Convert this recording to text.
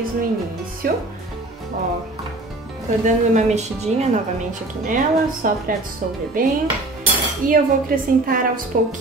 No início, ó, tô dando uma mexidinha novamente aqui nela, só pra dissolver bem. E eu vou acrescentar aos pouquinhos.